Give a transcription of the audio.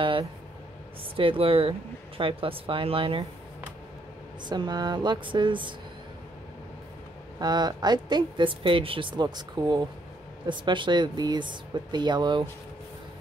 Staedtler Triplus Fine Liner. Some Luxes. I think this page just looks cool, especially these with the yellow.